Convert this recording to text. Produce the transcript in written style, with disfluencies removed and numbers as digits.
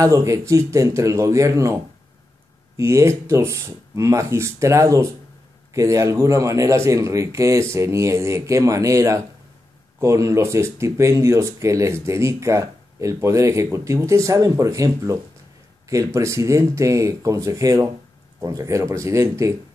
Que existe entre el gobierno y estos magistrados que de alguna manera se enriquecen y de qué manera con los estipendios que les dedica el Poder Ejecutivo. Ustedes saben, por ejemplo, que el presidente consejero, consejero presidente